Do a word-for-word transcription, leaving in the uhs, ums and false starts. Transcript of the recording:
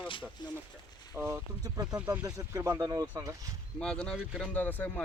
नमस्कार. नमस्कार. अ, तुमची प्रथमतः आमच्या शेतकरी बांधवांना ओळख सांगा. माझं नाव विक्रम दादासाहेब.